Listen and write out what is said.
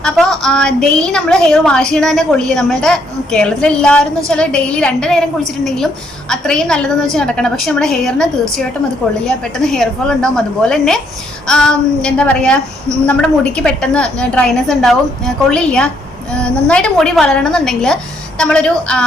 അപ്പോൾ ഡെയിലി നമ്മൾ hair wash ചെയ്യണ തന്നെ കൊള്ളില്ല. നമ്മളുടെ കേരളത്തിലെല്ലാവരും എന്ന് വെച്ചാൽ ഡെയിലി 2 നേരം കുളിച്ചിട്ടുണ്ടെങ്കിലും അത്രയും നല്ലതെന്ന് വെച്ചാൽ നടക്കണം. പക്ഷെ നമ്മുടെ ഹെയറിന് തീർച്ചയായിട്ടും അത് കൊള്ളില്ല, പെട്ടെന്ന് ഹെയർ ഫോൾ ഉണ്ടാവും. അതുപോലെ തന്നെ എന്താ പറയുക, നമ്മുടെ മുടിക്ക് പെട്ടെന്ന് ഡ്രൈനെസ് ഉണ്ടാവും, കൊള്ളില്ല. നന്നായിട്ട് മുടി വളരണമെന്നുണ്ടെങ്കിൽ നമ്മളൊരു